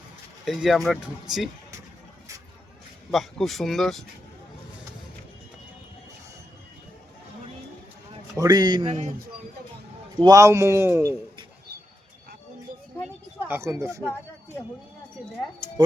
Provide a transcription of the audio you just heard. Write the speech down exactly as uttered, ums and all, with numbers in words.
এই যে আমরা ঢুকছি, বাহ খুব সুন্দর হরিণ, ওয়াও মোমো, আকন্দ ফুল। হরিণ আছে দেখ।